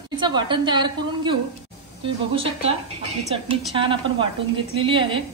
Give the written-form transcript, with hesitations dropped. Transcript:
याचं वाटण तयार करून घेऊ. तुम्ही बघू शकता आपली चटणी छान आपण वाटून घेतलेली आहे.